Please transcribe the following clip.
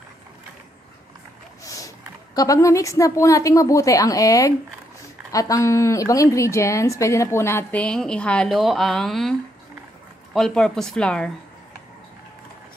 Kapag na-mix na po natin mabuti ang egg at ang ibang ingredients, pwede na po nating ihalo ang all-purpose flour.